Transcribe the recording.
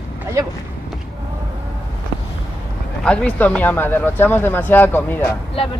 La llevo. ¿Has visto, mi ama? Derrochamos demasiada comida. La verdad.